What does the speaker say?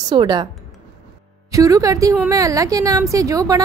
Soda. शुरू करती हूँ मैं अल्लाह के नाम से जो बड़ा।